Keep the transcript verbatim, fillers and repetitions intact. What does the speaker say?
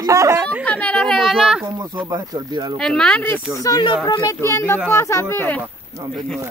Nunca me lo regaló. ¿Cómo sopa se te olvida lo que El Manri solo prometiendo cosas, vive. No, hombre, no.